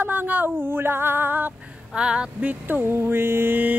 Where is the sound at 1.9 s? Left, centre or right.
Centre; by 3.7 s right.